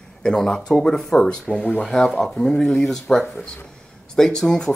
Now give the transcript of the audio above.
And on October the 1st, when we will have our Community Leaders Breakfast. Stay tuned for